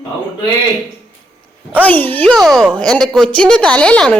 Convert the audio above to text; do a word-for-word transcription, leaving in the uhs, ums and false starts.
അയ്യോ, എന്റെ കൊച്ചിന്റെ തലയിലാണ്.